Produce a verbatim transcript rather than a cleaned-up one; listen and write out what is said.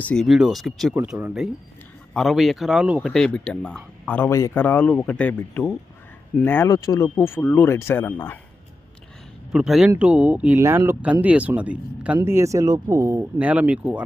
ఈ video skip చేయకుండా చూడండి. అరవై ఎకరాలు ఒకటే బిట్ అన్న, అరవై ఎకరాలు ఒకటే బిట్టు. నేల చోలుపు full red soil అన్న. ఇప్పుడు ప్రజెంటు ఈ ల్యాండ్లో కంది వేసున్నది. కంది వేసేలోపు నేల మీకు.